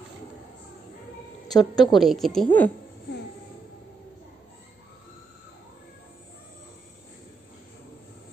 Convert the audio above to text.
ছোট্ট করে এঁকে দিই। হুম।